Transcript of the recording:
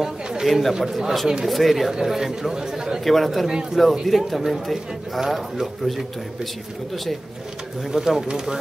En la participación de ferias, por ejemplo, que van a estar vinculados directamente a los proyectos específicos. Entonces, nos encontramos con un problema.